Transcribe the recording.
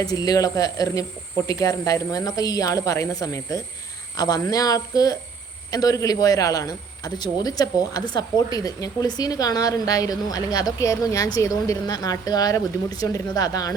ചില്ലുകളൊക്കെ എറിഞ്ഞ് പൊട്ടിക്കാറുണ്ടായിരുന്നു എന്നൊക്കെ ഈ ആൾ പറയുന്ന സമയത്ത് ആ വന്ന ആൾക്ക് എന്തോ ഒരു കിളി പോയ ഒരാളാണ്. അത് ചോദിച്ചപ്പോൾ അത് സപ്പോർട്ട് ചെയ്ത് ഞാൻ കുളിസീന് കാണാറുണ്ടായിരുന്നു, അല്ലെങ്കിൽ അതൊക്കെയായിരുന്നു ഞാൻ ചെയ്തുകൊണ്ടിരുന്ന, നാട്ടുകാരെ ബുദ്ധിമുട്ടിച്ചുകൊണ്ടിരുന്നത് അതാണ്.